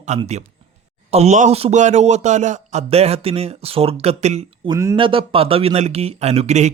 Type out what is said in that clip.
അന്ത്യം. അള്ളാഹു സുബ്ഹാനഹു വ തആല അദ്ദേഹത്തിന് സ്വർഗത്തിൽ ഉന്നത പദവി നൽകി അനുഗ്രഹിക്കും.